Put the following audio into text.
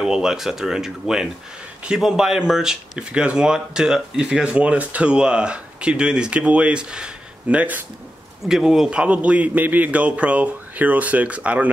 Alexa 300 win. Keep on buying merch if you guys want to. If you guys want us to keep doing these giveaways. Next giveaway will probably maybe a GoPro Hero 6. I don't know.